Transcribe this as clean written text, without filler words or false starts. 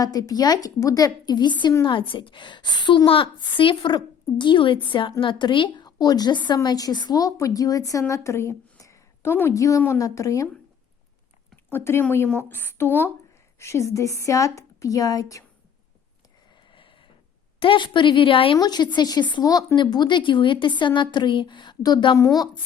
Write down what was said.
5 буде 18. Сума цифр ділиться на 3, отже, саме число поділиться на 3. Тому ділимо на 3, отримуємо 165. Теж перевіряємо, чи це число не буде ділитися на 3. Додамо.